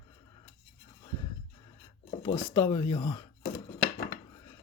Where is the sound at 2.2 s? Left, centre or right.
Centre.